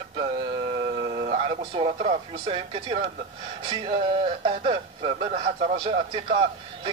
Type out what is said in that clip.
على مستوى الأطراف يساهم كثيرا في أهداف منحت رجاء الثقة.